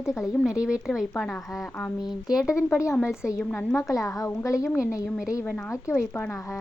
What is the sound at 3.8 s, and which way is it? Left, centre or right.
Speech, left.